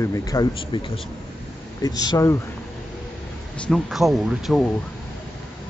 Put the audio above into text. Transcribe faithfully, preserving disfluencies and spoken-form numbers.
My coats because it's so, it's not cold at all.